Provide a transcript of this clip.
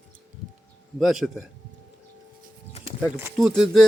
Бачите? Так тут іде.